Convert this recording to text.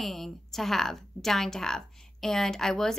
To have, dying to have. And I was